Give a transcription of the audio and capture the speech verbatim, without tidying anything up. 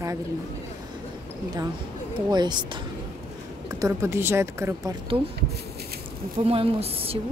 Правильно. Да, поезд, который подъезжает к аэропорту. По-моему, сегодня.